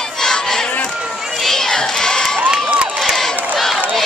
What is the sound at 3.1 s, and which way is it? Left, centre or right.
Crowd, centre.